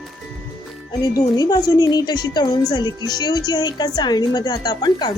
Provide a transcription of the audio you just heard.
आणि दोन्ही बाजूनी नीट अशी तळून झाली की शेव जी आहे एका चाळणीमध्ये आता आपण काढून.